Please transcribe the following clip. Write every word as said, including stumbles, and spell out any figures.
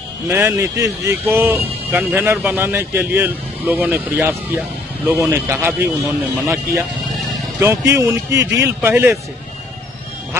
मैं नीतीश जी को कन्वेनर बनाने के लिए लोगों ने प्रयास किया, लोगों ने कहा भी, उन्होंने मना किया, क्योंकि उनकी डील पहले से।